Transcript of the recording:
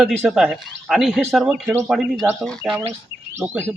दिसत आहे आणि हे सर्व खेडोपाडी मी जातो त्यावेळेस लोक हे.